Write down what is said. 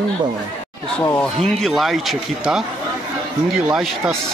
mano. Pessoal, ó, ring light aqui, tá? Ring light tá